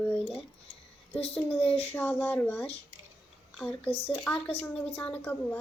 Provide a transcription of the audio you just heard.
Böyle. Üstünde de eşyalar var. Arkasında bir tane kapı var.